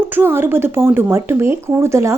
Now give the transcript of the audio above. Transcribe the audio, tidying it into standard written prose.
160 pound மட்டுமே கூடுதலாக.